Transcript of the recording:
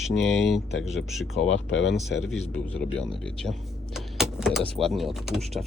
Także przy kołach pełen serwis był zrobiony, wiecie. Teraz ładnie odpuszcza.